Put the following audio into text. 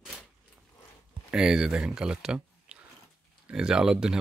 এই যে দেখেন কালারটা, এই যে আলাউদ্দিন।